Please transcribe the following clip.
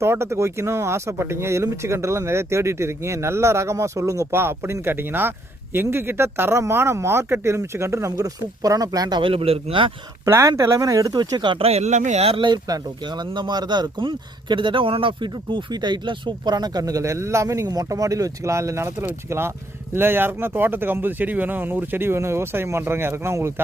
தோட்டத்துக்கு வைக்கணும் ஆசைப்பட்டீங்க, எலுமிச்சை கன்றுலாம் நிறைய தேடிட்டு இருக்கீங்க, நல்ல ரகமாக சொல்லுங்கப்பா அப்படின்னு கேட்டிங்கன்னா எங்ககிட்ட தரமான மார்க்கெட் எலுமிச்சை கன்று நமக்கிட்ட சூப்பரான பிளான்ட் அவைலபிள் இருக்குங்க. பிளான்ட் எல்லாமே நான் எடுத்து வச்சு காட்டுறேன். எல்லாமே ஏர்லைர் பிளான்ட், ஓகேங்களா? இந்த மாதிரி தான் இருக்கும். கிட்டத்தட்ட 1.5 feet to 2 feet ஹைட்டில் சூப்பரான கன்றுகள் எல்லாமே நீங்கள் மொட்டை மாடியில் வச்சுக்கலாம், இல்லை நிலத்துல வச்சுக்கலாம். இல்லை யாருக்குன்னா தோட்டத்துக்கு 50 செடி வேணும், 100 செடி வேணும், விவசாயம் பண்ணுறவங்க யாருக்குன்னா உங்களுக்கு.